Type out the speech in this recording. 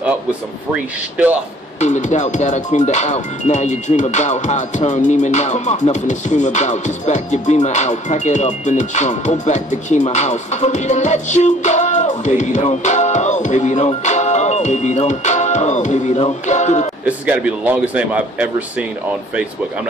Up with some free stuff. The doubt that I creamed it out. Now you dream about how I turn Neiman out. Nothing to scream about. Just back your beamer out. Pack it up in the trunk. Go back to Kima house. For me to let you go. Baby don't. Baby don't. Baby don't. Baby don't. This has got to be the longest name I've ever seen on Facebook. I'm